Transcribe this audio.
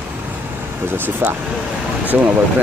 Cosa si fa? Se uno vuole prendere